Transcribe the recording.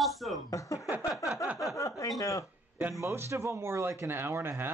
Awesome. I know. And most of them were like an hour and a half.